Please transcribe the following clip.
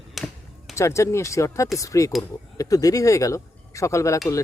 Charger নিয়ে এসেছি, অর্থাৎ স্প্রে করব। একটু দেরি হয়ে গেল, সকালবেলা করলে।